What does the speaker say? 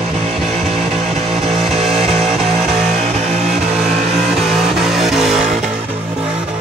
(no speech)